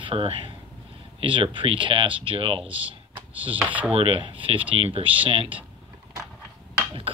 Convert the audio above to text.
These are precast gels. This is a 4 to 15%.